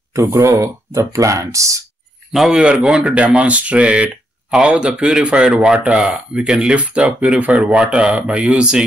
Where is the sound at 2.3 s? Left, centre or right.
Centre.